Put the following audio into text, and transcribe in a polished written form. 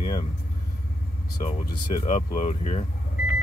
So we'll just hit upload here.